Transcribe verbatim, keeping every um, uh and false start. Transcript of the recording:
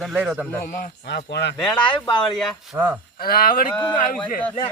લઈ રહ્યો તમને. હા પોણા. વેણ આવ્યું બાવળિયા. હા. અરે આ વળી કોણ આવ્યું છે?